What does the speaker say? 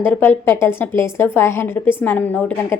100 రూపాయలు పెట్టాల్సిన ప్లేస్లో 500 రూపీస్ మనం నోటు కనుక.